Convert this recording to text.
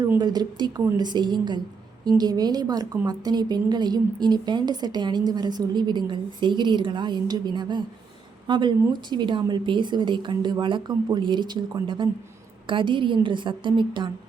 உங்கள் திருப்திக்கு ஒன்று செய்யுங்கள். இங்கே வேலை பார்க்கும் அத்தனை பெண்களையும் இனி பேண்ட் சட்டை அணிந்து வர சொல்லிவிடுங்கள். செய்கிறீர்களா? என்று வினவ, அவள் மூச்சு விடாமல் பேசுவதைக் கண்டு வழக்கம் போல் எரிச்சல் கொண்டவன் கதிர் என்று சத்தமிட்டான்.